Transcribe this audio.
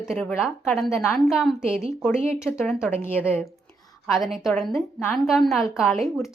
திருவிழா கடந்த 4ஆம் தேதி கொடியேற்றத்துடன் தொடங்கியது. அதனைத் தொடர்ந்து 4ஆம் நாள் காலை.